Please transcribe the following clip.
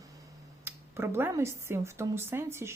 Проблеми з цим в тому сенсі,